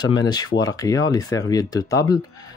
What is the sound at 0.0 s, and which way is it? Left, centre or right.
Speech, centre.